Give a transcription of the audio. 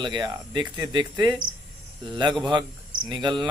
गया। देखते देखते लगभग निगलना।